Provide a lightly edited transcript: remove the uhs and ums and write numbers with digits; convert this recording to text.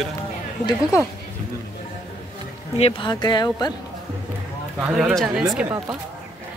दुगू को ये भाग गया है ऊपर और ये जा रहा है इसके पापा।